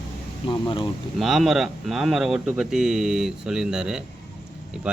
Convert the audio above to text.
மாமரம் ஒட்டு. மாமரம் ஒட்டு பற்றி சொல்லியிருந்தார். இப்போ.